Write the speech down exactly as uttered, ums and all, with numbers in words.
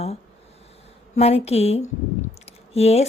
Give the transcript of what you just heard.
మనకి ఏ.